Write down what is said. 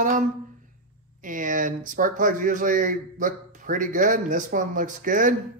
them, and spark plugs usually look pretty good, and this one looks good.